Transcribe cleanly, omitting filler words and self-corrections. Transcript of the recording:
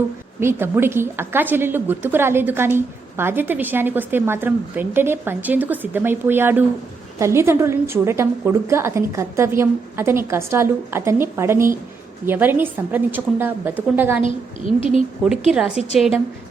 మీ తమ్ముడికి అక్కా చెల్లెళ్ళు గుర్తుకు రాలేదు, కానీ బాధ్యత విషయానికొస్తే మాత్రం వెంటనే పంచేందుకు సిద్ధమైపోయాడు. తల్లిదండ్రులను చూడటం కొడుగ్గా అతని కర్తవ్యం. అతని కష్టాలు అతన్ని పడని, ఎవరినీ సంప్రదించకుండా బతుకుండగానే ఇంటిని కొడుక్కి రాసిచ్చేయడం.